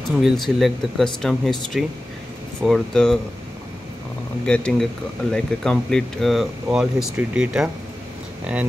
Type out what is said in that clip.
We'll select the custom history for the getting a complete all history data, and